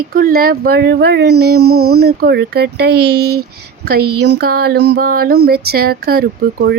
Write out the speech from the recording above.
கைக்குள்ள வழுவழுன்னு மூணு கொழுக்கட்டை, கையும் காலும் வாலும் வச்ச கருப்பு.